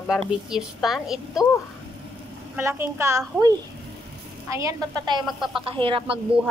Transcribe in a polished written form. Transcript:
Barbecue stand. Ito. Malaking kahoy. Ayan, ba't pa tayo magpapakahirap magbuhat?